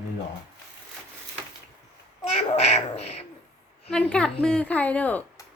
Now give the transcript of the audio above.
นี่เหรอ มันกัดมือใครลูก